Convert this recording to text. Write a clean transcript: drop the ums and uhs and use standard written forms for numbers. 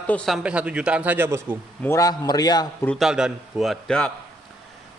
Sampai 1 jutaan saja bosku. Murah, meriah, brutal, dan buadak.